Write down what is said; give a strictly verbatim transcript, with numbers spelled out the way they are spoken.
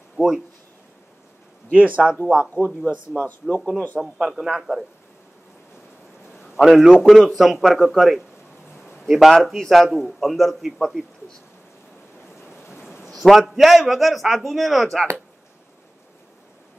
કોઈ જે સાધુ આખો દિવસમાં શ્લોકનો સંપર્ક ના કરે અને લોકનો સંપર્ક કરે, એ બહારથી સાધુ, અંદરથી પતિત થશે. સ્વાધ્યાય વગર સાધુને ન ચાલે.